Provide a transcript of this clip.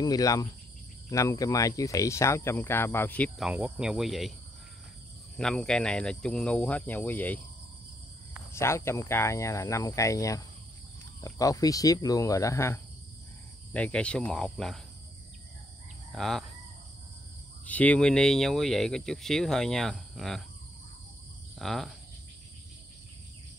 75, 5 cây mai chiếu thủy 600k bao ship toàn quốc nha quý vị. 5 cây này là chung nu hết nha quý vị. 600k nha, là 5 cây nha. Có phí ship luôn rồi đó ha. Đây cây số 1 nè. Đó. Siêu mini nha quý vị, có chút xíu thôi nha. Đó.